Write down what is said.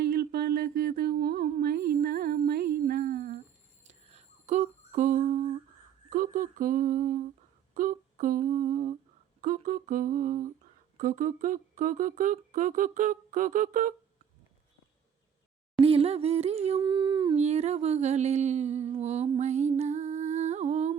மயில் பழகுது ஓ மைனா மைனா. குக்கு குக்கு குக்கு குக்கு குக்கு குக்கு குக்கு குக்கு குக்கு குக்கு. நிலவெறியும் இரவுகளில் ஓ மைனா ஓ.